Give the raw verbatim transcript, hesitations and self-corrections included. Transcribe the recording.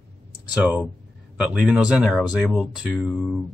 So, but leaving those in there, I was able to